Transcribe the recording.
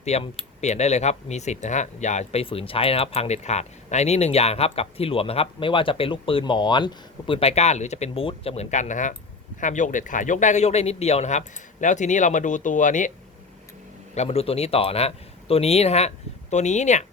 เตรียมเปลี่ยนได้เลยครับ มีสิทธิ์นะฮะ อย่าไปฝืนใช้นะครับ พังเด็ดขาดในนี้หนึ่งอย่างครับกับที่หลวมนะครับ ไม่ว่าจะเป็นลูกปืนหมอน ลูกปืนปลายก้านหรือจะเป็นบูทจะเหมือนกันนะฮะ ห้ามโยกเด็ดขาด ยกได้ก็ยกได้นิดเดียวนะครับ แล้วทีนี้เรามาดูตัวนี้ เรามาดูตัวนี้ต่อนะฮะ ตัวนี้นะฮะ ตัวนี้เนี่ย